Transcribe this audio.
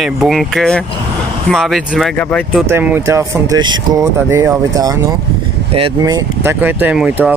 Bunkr. Má víc megabajtů, to je můj telefon trošku, tady ho vytáhnu. Redmi, takový to je můj telefon.